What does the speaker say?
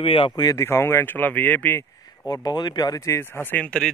भी आपको ये दिखाऊंगा इंशाल्लाह VIP और बहुत ही प्यारी चीज़, हसीन तरीन।